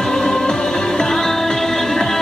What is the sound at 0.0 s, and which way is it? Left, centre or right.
Music, left.